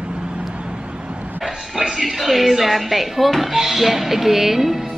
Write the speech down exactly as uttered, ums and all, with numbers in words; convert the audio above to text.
Okay, we are back home yet again.